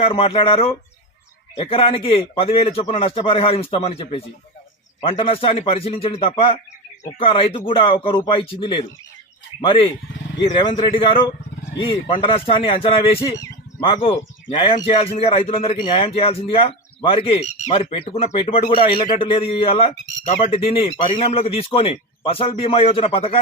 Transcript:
గారు మాట్లాడారు, ఎకరానికి 10,000 చొప్పున నష్టపరిహారం ఇస్తామని చెప్పేసి. పంట నష్టాన్ని పరిశీలించండి తప్ప ఒక్క రైతు కూడా ఒక్క రూపాయి ఇచ్చింది లేదు. మరి ఈ రేవంత్ రెడ్డి గారు ఈ పంట నష్టాన్ని అంచనా వేసి మాకు న్యాయం చేయాల్సిందిగా, రైతులందరికీ న్యాయం చేయాల్సిందిగా, వారికి మరి పెట్టుకున్న పెట్టుబడి కూడా వెళ్ళేటట్టు లేదు ఇవాళ. కాబట్టి దీన్ని పరిగణనలోకి తీసుకొని ఫసల్ బీమా యోజన పథకాన్ని.